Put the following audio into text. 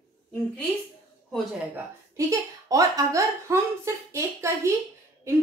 Increase हो जाएगा, ठीक है। और अगर हम सिर्फ एक का ही